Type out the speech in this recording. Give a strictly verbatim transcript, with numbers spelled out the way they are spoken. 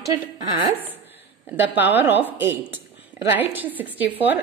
As the power of eight. Write sixty-four.